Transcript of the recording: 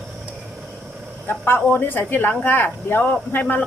กับปลาโอนี่ใส่ที่หลังค่ะ เดี๋ยวให้มะละ